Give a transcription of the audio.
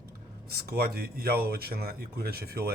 В складі яловичина і куряче філе.